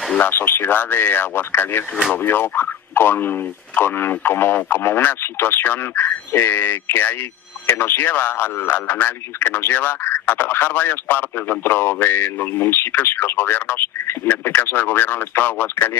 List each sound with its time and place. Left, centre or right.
0.2 s speech: left